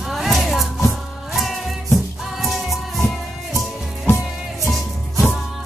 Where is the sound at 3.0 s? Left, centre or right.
Left.